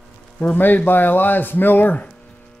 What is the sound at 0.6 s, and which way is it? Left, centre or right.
Speech, left.